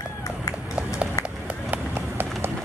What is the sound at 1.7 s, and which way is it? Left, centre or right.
Run, right.